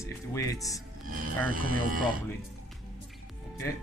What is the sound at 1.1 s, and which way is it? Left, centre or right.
Speech, right.